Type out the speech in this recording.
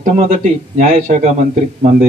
మొట్టమొదటి న్యాయశాఖ మంత్రి మన.